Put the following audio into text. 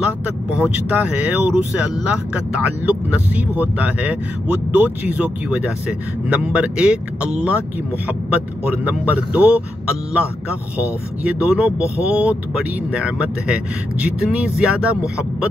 तक पहुंचता है और उसे अल्लाह का ताल्लुक़ नसीब होता है, वो दो चीज़ों की वजह से। नंबर एक अल्लाह की मोहब्बत और नंबर दो अल्लाह का खौफ। ये दोनों बहुत बड़ी नेमत है। जितनी ज़्यादा मोहब्बत।